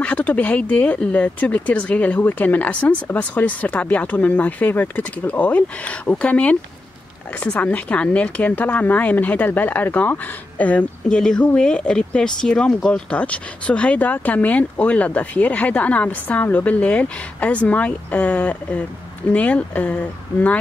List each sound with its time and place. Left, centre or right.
0.0 s speech: centre